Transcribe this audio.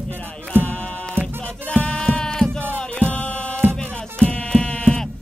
狙いは一つだ、勝利を目指して。